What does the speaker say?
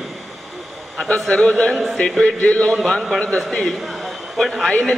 आता सर्वजण Set Wet gel लावून भांग पाडत असतील, पण आईने.